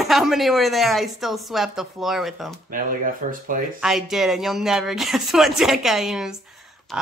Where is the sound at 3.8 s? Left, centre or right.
Centre.